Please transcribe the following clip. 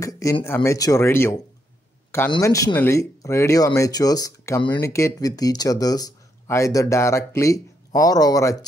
In amateur radio. Conventionally, radio amateurs communicate with each others either directly or over